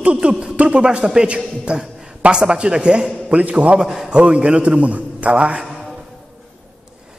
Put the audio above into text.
Tudo, tudo, tudo por baixo do tapete. Tá. Passa a batida, quer? Político rouba, oh, enganou todo mundo. Tá lá.